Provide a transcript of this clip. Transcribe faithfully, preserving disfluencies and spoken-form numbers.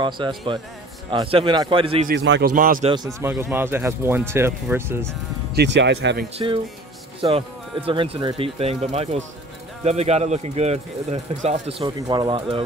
Process, but uh, it's definitely not quite as easy as Michael's Mazda, since Michael's Mazda has one tip versus G T I's having two. So it's a rinse and repeat thing, but Michael's definitely got it looking good. The exhaust is smoking quite a lot though.